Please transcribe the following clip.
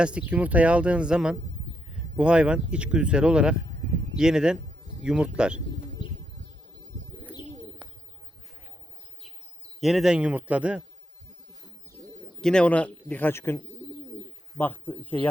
Plastik yumurtayı aldığın zaman bu hayvan içgüdüsel olarak yeniden yumurtlar. Yeniden yumurtladı. Yine ona birkaç gün baktı,